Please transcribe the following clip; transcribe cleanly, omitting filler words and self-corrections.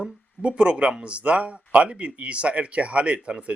Bu programımızda Ali bin İsa el-Kehhal'i tanıtacağız.